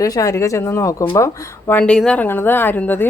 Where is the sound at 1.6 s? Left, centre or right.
Centre.